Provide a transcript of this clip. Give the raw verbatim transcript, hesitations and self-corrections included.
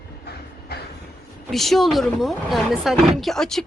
Bir şey olur mu? Yani mesela diyelim ki açık.